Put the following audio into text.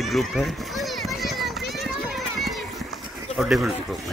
Group है और different group है।